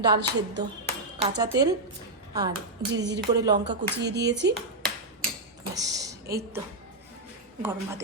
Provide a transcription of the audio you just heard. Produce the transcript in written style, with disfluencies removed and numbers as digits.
ডাল সেদ্ধ, কাঁচা তেল আর জিরি জিরি করে লঙ্কা কুচিয়ে দিয়েছি, ব্যাস এই তো গরম ভাতে।